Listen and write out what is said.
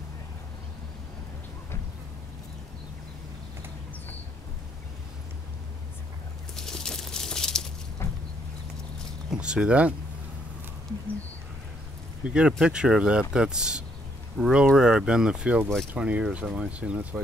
See that? Mm-hmm. If you get a picture of that, that's real rare. I've been in the field like 20 years. I've only seen this like